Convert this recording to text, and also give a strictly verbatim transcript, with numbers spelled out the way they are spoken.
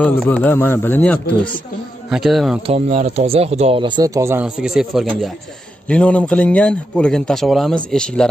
Bo'ldi, bo'ldi, mana bilinyapti o'zi. Akalar, mana tomlari toza, xudo xolasa tozani ustiga sepib yuborgan deyapti. Linoleum qilingan, poligini tashlab olamiz, eshiklar.